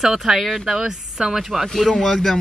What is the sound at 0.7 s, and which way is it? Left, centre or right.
Speech, right.